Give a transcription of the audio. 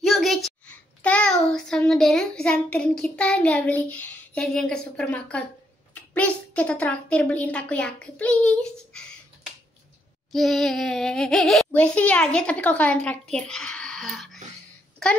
Yuk guys, Theo sama Dena bisa anterin kita nggak beli jajan ke supermarket. Please, kita traktir beliin takoyaki, please. Yeay. Gue sih ya aja, tapi kalau kalian traktir. Kan.